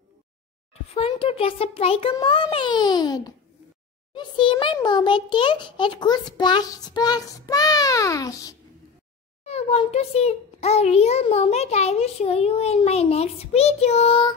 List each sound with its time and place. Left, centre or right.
0.9 s a child's voice: left
9.4 s a child's voice: left